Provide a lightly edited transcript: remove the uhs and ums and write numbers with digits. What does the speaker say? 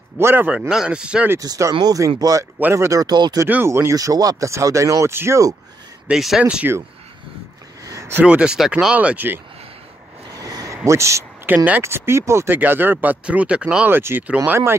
Whatever, not necessarily to start moving, but whatever they're told to do when you show up, that's how they know it's you. They sense you through this technology, which connects people together, but through technology, through my